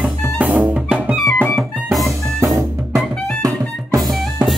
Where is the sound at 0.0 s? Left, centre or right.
Centre.